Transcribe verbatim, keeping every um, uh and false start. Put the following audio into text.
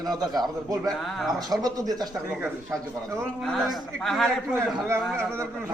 নেওয়া দরকার আমাদের বলবেন, আমরা সর্বত্র দিয়ে চেষ্টা করবো আপনাদের সাহায্য করার জন্য। পাহাড়ের প্রয়োজন। আপনাদের কোনো।